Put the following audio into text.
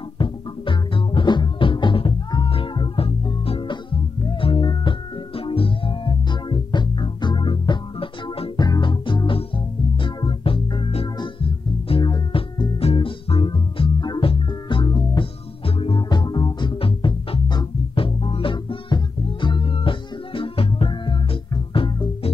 (no speech)